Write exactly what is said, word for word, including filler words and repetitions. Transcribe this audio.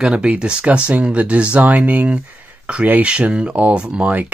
Gonna be discussing the designing, creation of my